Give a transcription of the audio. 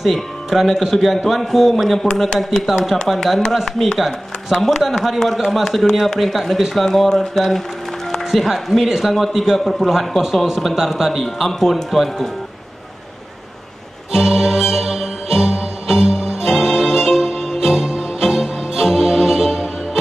Kerana kesudian tuanku menyempurnakan titah ucapan dan merasmikan sambutan Hari Warga Emas Sedunia peringkat Negeri Selangor dan Sihat Milik Selangor 3.0 sebentar tadi. Ampun tuanku.